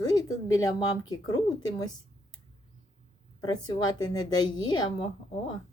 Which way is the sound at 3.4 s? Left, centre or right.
Centre.